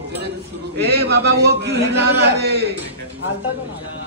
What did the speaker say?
ए बाबा, वो क्यों हिला रहा है?